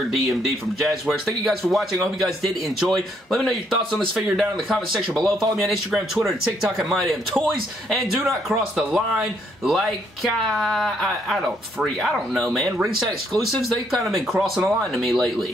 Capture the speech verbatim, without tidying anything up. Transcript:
D M D from Jazwares. Thank you guys for watching. I hope you guys did enjoy. Let me know your thoughts on this figure down in the comment section below. Follow me on Instagram, Twitter, and TikTok at MyDamnToys. And do not cross the line like, uh, I, I don't free. I don't know, man. Ringside exclusives, they've kind of been crossing the line to me lately.